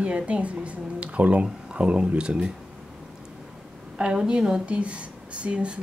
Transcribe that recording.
I think it's recently. How long? How long recently? I only noticed since.